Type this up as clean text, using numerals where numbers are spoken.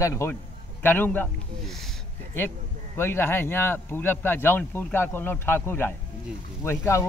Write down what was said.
हो करूँगा। एक कोई रहे यहाँ पूरब का जौनपुर का कोनो ठाकुर आए, वही का।